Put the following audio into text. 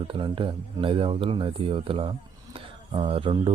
అంటే నది అవతల నది అవతల రెండు.